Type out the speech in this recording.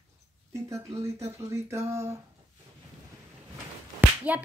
Tita, tita, tita. Ja.